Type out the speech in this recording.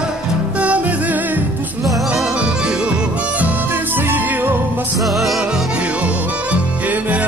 Dame de tus labios ese idioma sabio que me.